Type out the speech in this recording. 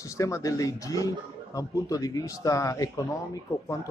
Sistema dell'EG da un punto di vista economico quanto